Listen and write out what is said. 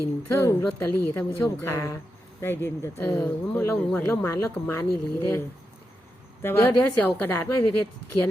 นเทิงลอตเตอรี่ท่านผู้ชมค่ะ ใต้ดินก็ เออ เรางวดเราหมานเราก็หมานอีหลีเด้ แต่ว่า เดี๋ยวสิเอากระดาษมาให้แม่เพชรเขียน